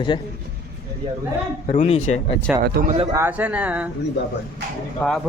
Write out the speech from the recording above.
છે રૂની છે. અચ્છા, તો મતલબ આ છે ને રૂની બાબા. ભાભ.